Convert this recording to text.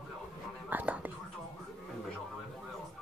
Attendez.